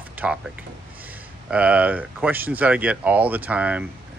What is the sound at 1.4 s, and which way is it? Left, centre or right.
Speech, centre.